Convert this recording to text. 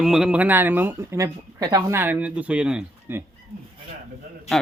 เหมือนข้างหน้าเนี่ยมันเห็นไหมใครทำข้างหน้าเนี่ยดูสวยหน่อยนี่ ไม่น่าแบบนั้นเลย